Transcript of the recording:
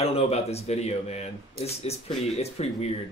I don't know about this video, man. It's pretty weird.